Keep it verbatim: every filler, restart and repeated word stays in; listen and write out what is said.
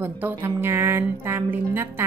บนโต๊ะทำงาน ตามริมหน้าต่